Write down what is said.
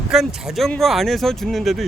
약간 자전거 안에서 줍는 데도.